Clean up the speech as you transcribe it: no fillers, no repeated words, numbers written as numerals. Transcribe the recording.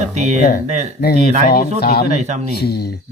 ตีได้ ตีหลายที่สุดนี่คือได้ซ้ำนี่ สี่